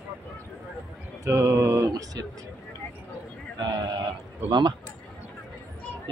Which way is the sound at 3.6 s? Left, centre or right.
Right.